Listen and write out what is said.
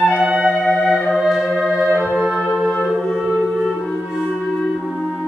(no speech)